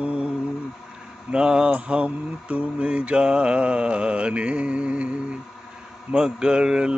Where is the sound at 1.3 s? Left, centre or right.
Centre.